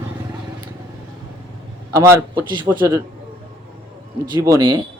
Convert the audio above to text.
আমার 25 বছর জীবনে।